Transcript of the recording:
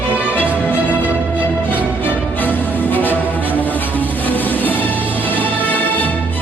(no speech)